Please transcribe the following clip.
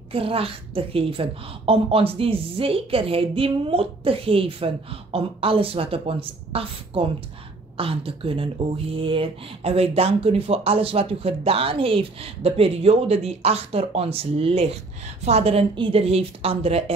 Kracht te geven, om ons die zekerheid, die moed te geven, om alles wat op ons afkomt aan te kunnen, o Heer. En wij danken u voor alles wat u gedaan heeft, de periode die achter ons ligt. Vader, en ieder heeft andere.